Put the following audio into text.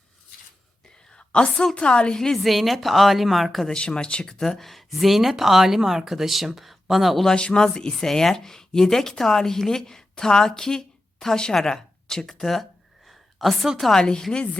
Asıl talihli Zeynep Alim arkadaşıma çıktı. Zeynep Alim arkadaşım bana ulaşmaz ise eğer yedek talihli Taki Taşar'a çıktı. Asıl talihli.